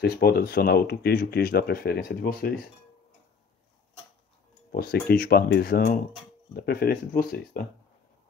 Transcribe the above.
Vocês podem adicionar outro queijo, o queijo da preferência de vocês. Pode ser queijo parmesão, da preferência de vocês, tá?